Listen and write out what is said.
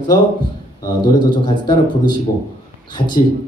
노래도 좀 같이 따라 부르시고 같이.